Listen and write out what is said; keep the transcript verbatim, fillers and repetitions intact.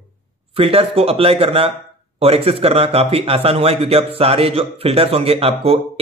Filters को apply करना और एक्सेस करना काफी आसान हुआ है, क्योंकि अब सारे जो फिल्टर्स होंगे आपको।